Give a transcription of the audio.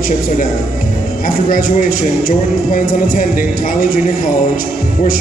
Chips are down. After graduation, Jordan plans on attending Tyler Junior College, where she